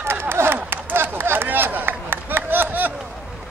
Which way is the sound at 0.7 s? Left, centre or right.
Right.